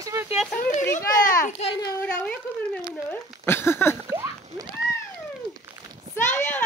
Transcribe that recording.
Me estoy haciendo pringada. Que caen ahora. Voy a comerme uno, ¿eh? ¡Sabe a